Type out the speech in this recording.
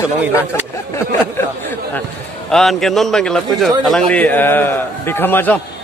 Long ilang. Anke non abang ke lapu jo, alangli Bikha Mahajon.